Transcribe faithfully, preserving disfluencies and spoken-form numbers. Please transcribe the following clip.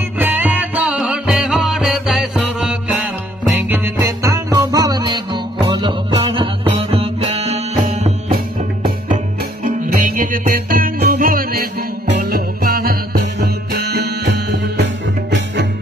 ᱛᱮᱫᱚ ᱱᱮᱦᱚᱨ ᱫᱟᱭ ᱥᱚᱨᱠᱟᱨ, ᱨᱮᱸᱜᱮᱡ ᱛᱮᱛᱟᱝ ᱚᱵᱷᱟᱵ ᱨᱮᱦᱚᱸ ᱚᱞᱚᱜ ᱯᱟᱲᱦᱟᱜ ᱫᱚᱨᱠᱟᱨ᱾ ᱨᱮᱸᱜᱮᱡ ᱛᱮᱛᱟᱝ ᱚᱵᱷᱟᱵ ᱨᱮᱦᱚᱸ ᱚᱞᱚᱜ ᱯᱟᱲᱦᱟᱜ ᱫᱚᱨᱠᱟᱨ᱾